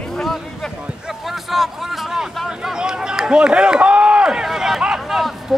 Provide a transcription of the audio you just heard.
Go on, hit him hard!